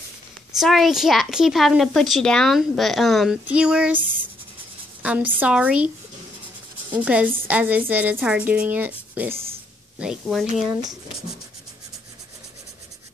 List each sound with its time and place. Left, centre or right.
0.6 s a child's voice: centre
7.1 s a woman's voice: centre
10.7 s a woman's voice: centre